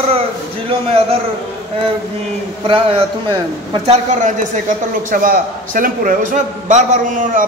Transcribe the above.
जिलों में अदर तुम्हें प्रचार कर रहे हैं, जैसे 71 लोकसभा सलेमपुर है, उसमें बार बार उन्होंने।